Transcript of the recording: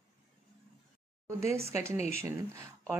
So this catenation or